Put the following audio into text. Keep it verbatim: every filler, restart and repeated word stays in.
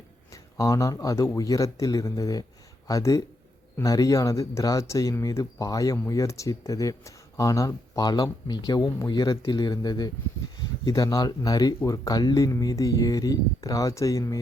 ஆனால் அது உயரத்தில் இருந்தது. அது நரியானது திராட்சையின் மீது பாய முயற்சித்தது. ஆனால் பழம் மிகவும் உயரத்தில் இருந்தது. இதனால் நரி ஒரு கல்லின் மீது ஏறி திராட்சையின் மீது.